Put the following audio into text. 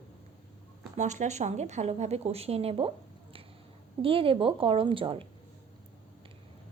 মশলার সঙ্গে ভালোভাবে কষিয়ে নেব। দিয়ে দেব গরম জল।